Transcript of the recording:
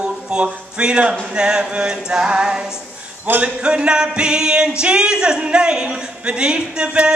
For freedom never dies. Well, it could not be in Jesus' name. Beneath the bed.